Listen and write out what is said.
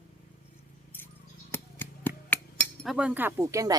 มาเบิ่งค่ะ ปลูกจั่งใด